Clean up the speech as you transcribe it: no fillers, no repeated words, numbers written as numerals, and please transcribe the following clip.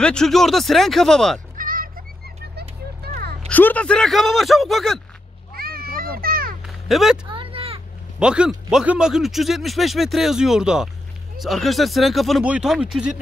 Evet, çünkü orada siren kafa var. Şurada siren kafa var, çabuk bakın. Evet. Bakın bakın bakın, 375 metre yazıyor orada. Arkadaşlar, siren kafanın boyu tam 370.